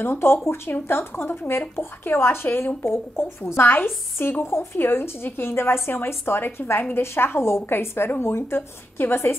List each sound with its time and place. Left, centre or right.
0.0 s speech: left